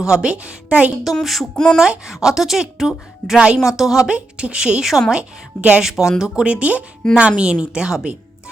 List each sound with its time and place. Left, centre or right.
0.0 s speech: centre
1.2 s child singing: centre
1.5 s speech: centre
1.8 s speech: centre